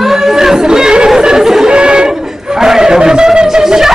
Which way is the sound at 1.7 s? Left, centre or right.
Right.